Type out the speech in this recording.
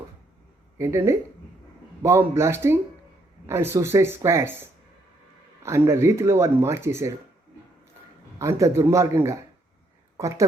ఏంటండి, bomb blasting and suicide squads అన్న రీతిలో వారిని మార్చేశారు. అంత దుర్మార్గంగా కొత్త.